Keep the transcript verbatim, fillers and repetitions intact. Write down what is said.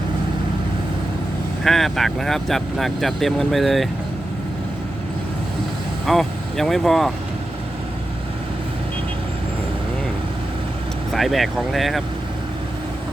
ห้าตักนะครับ จัดหนักจัดเต็มกันไปเลย เอายังไม่พอ อืม สายแบกของแท้ครับ